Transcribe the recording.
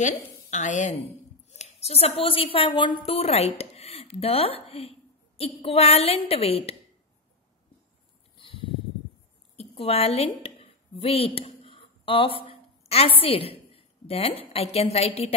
Ion. So suppose if I want to write the equivalent weight of acid, then I can write it.